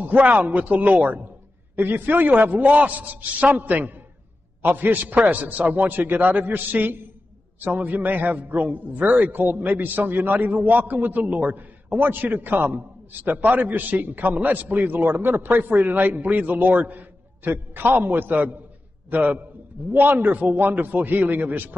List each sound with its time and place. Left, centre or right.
0.0 s a man's voice: right